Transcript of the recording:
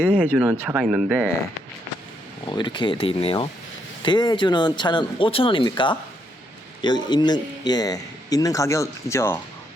대여해주는 차가 있는데 이렇게 돼 있네요. 대여해주는 차는 5,000원입니까? 여기 있는, 예, 있는 가격이죠.